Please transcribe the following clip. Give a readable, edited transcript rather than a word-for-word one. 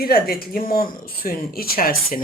Bir adet limon suyunun içerisine.